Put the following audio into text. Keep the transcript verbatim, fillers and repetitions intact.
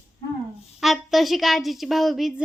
हा. आत्ताशी का आजीची भाऊबीज.